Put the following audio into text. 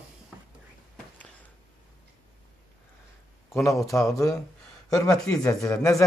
Qonaq otağıdır. Hörmətli izləyicilər, nəzər